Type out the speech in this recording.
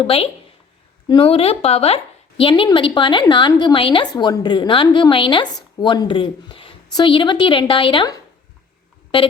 100 power என்னின் மதிப்பான 4 minus 1, 4 minus 1. So 22,000.